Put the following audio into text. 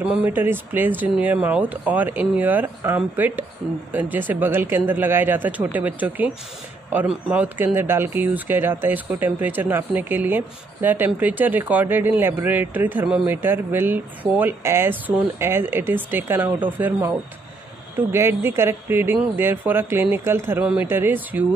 Thermometer is placed in your mouth और in your armpit, जैसे बगल के अंदर लगाया जाता है छोटे बच्चों की, और माउथ के अंदर डाल के यूज़ किया जाता है इसको टेम्परेचर नापने के लिए। The temperature recorded in laboratory thermometer will fall as soon as it is taken out of your mouth. To get the correct reading, therefore a clinical thermometer is used.